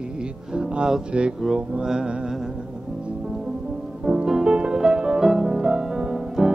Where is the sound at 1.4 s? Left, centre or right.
Centre.